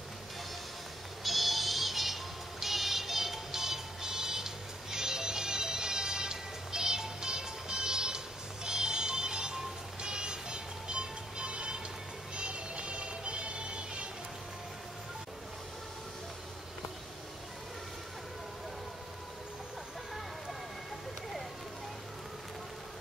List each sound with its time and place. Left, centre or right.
1.2 s synthetic singing: centre
2.6 s music: centre; by 14.0 s right